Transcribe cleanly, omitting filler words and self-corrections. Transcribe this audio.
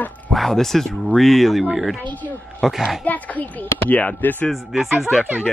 Wow, this is really weird. Okay. That's creepy. Yeah, this is definitely